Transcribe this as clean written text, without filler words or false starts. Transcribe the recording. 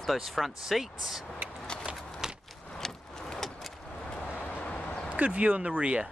Those front seats. Good view on the rear.